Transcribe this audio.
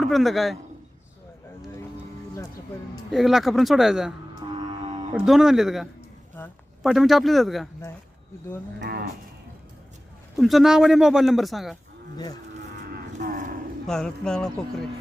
पर्यंत काय? 1 लाखापर्यंत सोडायचा. पण दोन आणलेत का? पाठीमागचे आपलेच आहेत का? नाही, दोन. तुमचं नाव आणि मोबाईल नंबर सांगा. भारत नाना कोकरे.